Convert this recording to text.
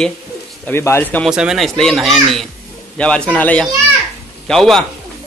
अभी बारिश का मौसम है ना, इसलिए ये नहाया नहीं है। जा बारिश में नहा ले जा। क्या हुआ?